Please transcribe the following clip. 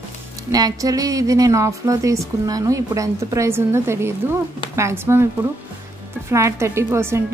Actually ఇది నేను ఆఫ్లో తీసుకున్నాను. ఇప్పుడు ఎంత ప్రైస్ ఉందో తెలియదు. మ్యాక్సిమం ఇప్పుడు ఫ్లాట్ 30%